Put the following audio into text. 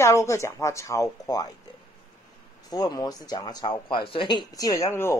夏洛克讲话超快的，福尔摩斯讲话超快，所以基本上如果。